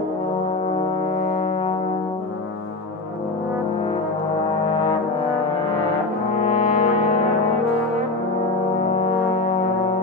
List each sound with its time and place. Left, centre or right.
6.4 s brass instrument: left